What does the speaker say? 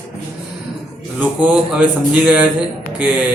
લોકો હવે સમજી ગયા છે કે.